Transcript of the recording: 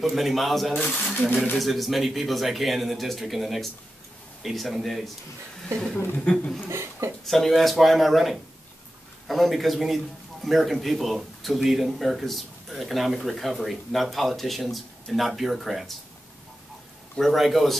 Put many miles on it, and I'm going to visit as many people as I can in the district in the next 87 days. Some of you ask, why am I running? I'm running because we need American people to lead America's economic recovery, not politicians and not bureaucrats. Wherever I go,